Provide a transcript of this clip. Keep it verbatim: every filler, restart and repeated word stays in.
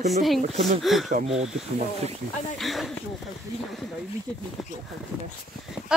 Couldn't have, I couldn't have put that more diplomatically. And I made a joke out of it, you know, you know, we did make a joke out of it.